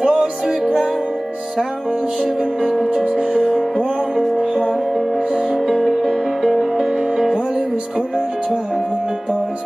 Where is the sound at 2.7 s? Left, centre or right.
Centre.